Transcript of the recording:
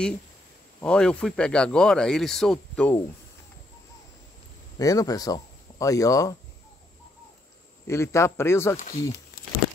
Ó, eu fui pegar agora, ele soltou. Vendo, pessoal? Aí, ó. Ele tá preso aqui.